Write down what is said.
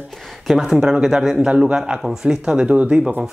Que más temprano que tarde dan lugar a conflictos de todo tipo.